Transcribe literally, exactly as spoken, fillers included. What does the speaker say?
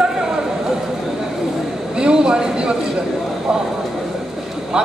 ನೀವು ಮಾಡಿದ್ದು ಇವತ್ತಿದ್ದಾರೆ.